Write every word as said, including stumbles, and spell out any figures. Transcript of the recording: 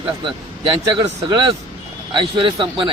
असतात, त्यांच्याकडे सगळंच ऐश्वर संपन्न आहे.